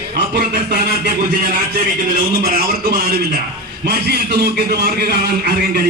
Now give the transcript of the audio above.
അപ്പുറത്തെ സ്ഥാനാർത്ഥിയെ കുറിച്ച് ഞാൻ ആക്ഷേപിക്കുന്നില്ല, ഒന്നും പറയാം, അവർക്കും ആരുമില്ല. മഷിയിട്ട് നോക്കിയിട്ട് അവർക്ക് കാണാൻ ആർക്കും കഴിയും.